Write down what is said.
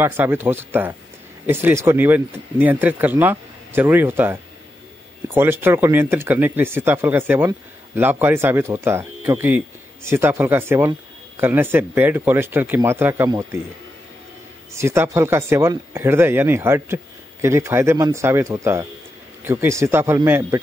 साबित हो सकता है, इसलिए इसको नियंत्रित करना जरूरी होता है। कोलेस्ट्रॉल को नियंत्रित करने के लिए सीताफल का सेवन लाभकारी साबित होता है, क्योंकि सीताफल का सेवन करने से बैड कोलेस्ट्रॉल की मात्रा कम होती है। सीताफल का सेवन हृदय यानी हार्ट के लिए फायदेमंद साबित होता है, क्योंकि सीताफल में।